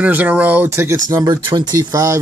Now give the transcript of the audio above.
Winners in a row, tickets number 25.